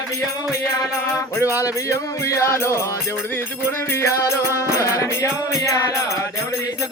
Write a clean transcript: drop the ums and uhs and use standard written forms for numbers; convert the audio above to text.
బియ్యము ఉయ్యాలో. ఒడివాల బియ్యం ఉయ్యాలో, దేవుడు తీసుకుని ఉయ్యాలో. బియ్యము ఉయ్యాలో, దేవుడు.